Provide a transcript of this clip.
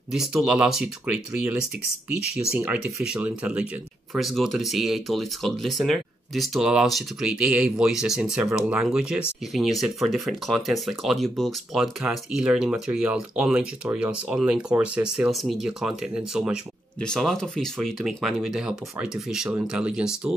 This tool allows you to create realistic speech using artificial intelligence. First, go to this AI tool. It's called Lisnr. This tool allows you to create AI voices in several languages. You can use it for different contents like audiobooks, podcasts, e-learning material, online tutorials, online courses, sales media content, and so much more. There's a lot of ways for you to make money with the help of artificial intelligence tool.